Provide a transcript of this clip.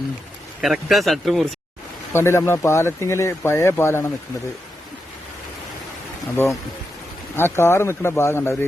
Correct shutter മുറിച്ച്. പണ്ടിൽ നമ്മളെ പാലത്തിങ്ങല് പഴയ പാലാണ് നിൽക്കുന്നത്. അപ്പോൾ ആ കാറ് നിൽക്കുന്ന ഭാഗം ഉണ്ട്, ഒരു